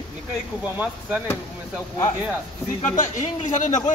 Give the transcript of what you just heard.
Nikai kuvaa mask sana umesahau kuongea. Sikata English hata inakuwa.